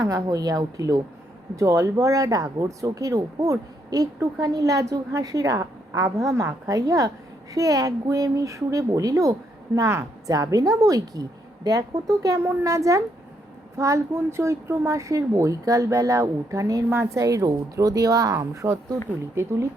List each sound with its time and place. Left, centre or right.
0.0 s speech: right
18.3 s speech: right